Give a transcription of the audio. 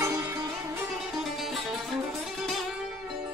(no speech)